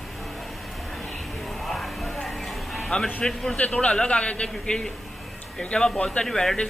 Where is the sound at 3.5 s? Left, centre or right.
Left.